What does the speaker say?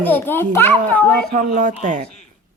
ที่ล้อพองล้อแตก